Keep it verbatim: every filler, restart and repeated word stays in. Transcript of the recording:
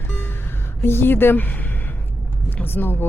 Їде. Знову.